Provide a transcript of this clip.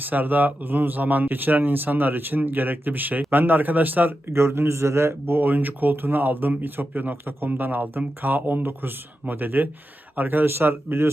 Bilgisayarda uzun zaman geçiren insanlar için gerekli bir şey. Ben de arkadaşlar gördüğünüz üzere bu oyuncu koltuğunu aldım. Itopya.com'dan aldım. K19 modeli. Arkadaşlar biliyorsunuz.